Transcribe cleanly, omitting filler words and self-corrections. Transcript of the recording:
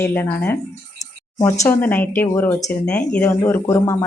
இல்லை. நான் மொச்சை வந்து நைட்டே ஊற வச்சுருந்தேன். இதை வந்து ஒரு குருமா.